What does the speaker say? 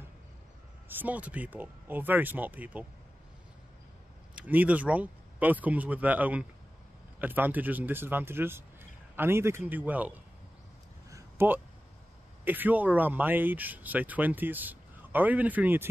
smarter people or very smart people. Neither's wrong, both comes with their own advantages and disadvantages, and either can do well. But if you're around my age, say 20s, or even if you're in your